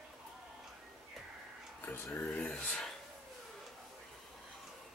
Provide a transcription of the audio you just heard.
Because there it is.